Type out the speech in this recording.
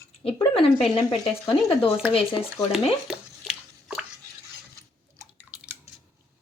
ఇప్పుడు మనం పెన్నం పెట్టేసుకొని ఇంకా దోశ వేసేసుకోవడమే.